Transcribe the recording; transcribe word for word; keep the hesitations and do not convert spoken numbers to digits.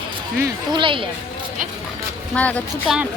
હમ તું લઈ લે, મારા આગળ છૂટા નથી.